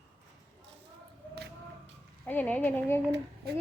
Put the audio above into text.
এই যে নে, এই যে নে, এই যে নে, এই যে।